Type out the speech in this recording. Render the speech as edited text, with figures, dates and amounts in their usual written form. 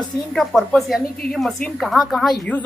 Machine का purpose यानी कि ये मशीन कहाँ कहाँ यूज।